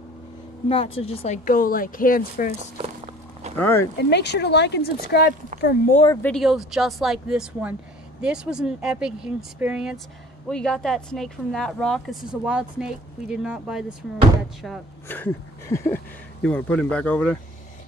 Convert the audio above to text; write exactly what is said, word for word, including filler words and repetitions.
Not to just like go like hands first. All right. And make sure to like and subscribe for more videos just like this one. This was an epic experience. We got that snake from that rock. This is a wild snake. We did not buy this from a pet shop. You want to put him back over there?